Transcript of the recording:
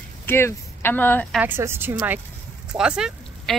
Give Emma access to my closet.